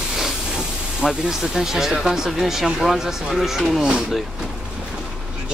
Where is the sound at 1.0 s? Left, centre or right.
Centre.